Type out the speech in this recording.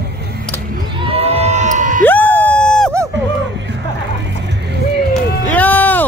Yo!